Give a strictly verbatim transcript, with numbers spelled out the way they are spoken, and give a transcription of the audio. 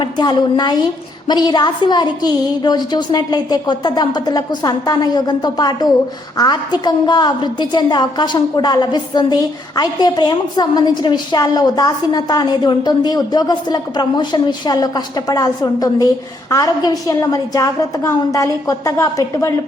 సామర్థ్యాలు ఉన్నాయి. మరి ఈ రాశి వారికి రోజు చూసినట్లయితే కొత్త దంపతులకు సంతాన యోగంతో పాటు ఆర్థికంగా వృద్ధి చెందే అవకాశం కూడా లభిస్తుంది. అయితే ప్రేమకు సంబంధించిన విషయాల్లో ఉదాసీనత అనేది ఉంటుంది. ఉద్యోగస్తులకు ప్రమోషన్ విషయాల్లో కష్టపడాల్సి ఉంటుంది. ఆరోగ్య విషయంలో మరి జాగ్రత్తగా ఉండాలి. కొత్తగా పెట్టుబడులు.